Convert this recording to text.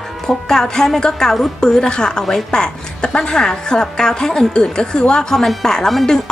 พกกาวแท่งไม่ก็กาวรูดปื๊ดนะคะเอาไว้แปะ แต่ปัญหาสำหรับกาวแท่งอื่นๆ ก็คือว่าพอมันแปะแล้วมันดึง